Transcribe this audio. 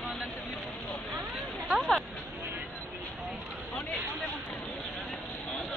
Ah.